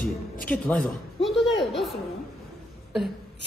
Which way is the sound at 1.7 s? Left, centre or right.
Centre.